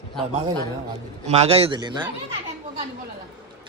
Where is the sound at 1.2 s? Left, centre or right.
Right.